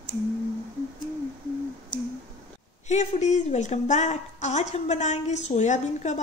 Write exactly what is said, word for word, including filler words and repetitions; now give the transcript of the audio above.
Hey foodies, welcome back. आज हम बनाएंगे सोयाबीन कबाब।